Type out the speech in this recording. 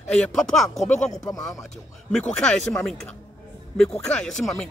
Ɛyɛ papa a nkɔbɛkɔ akɔpa Mahama kyɛw. Mekɔka yɛsɛ ma menka, mekɔka yɛsɛ ma menka.